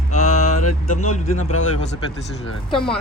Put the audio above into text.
А давно людина брала його за 5 тисяч гривень. Тома.